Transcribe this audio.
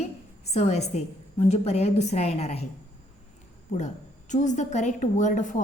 सवय असते, म्हणजे पर्याय दुसरा येणार आहे. पुढं, Choose the correct word for.